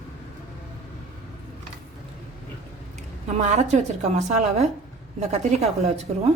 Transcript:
நம்ம அரைச்சி வச்சுருக்க மசாலாவை இந்த கத்திரிக்காய்க்குள்ளே வச்சுக்கிடுவோம்.